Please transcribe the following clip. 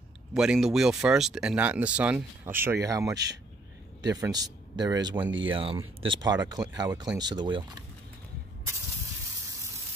Wetting the wheel first and not in the sun, I'll show you how much difference there is when the this product, how it clings to the wheel.